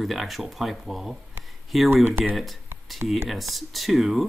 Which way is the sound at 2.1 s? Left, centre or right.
Right.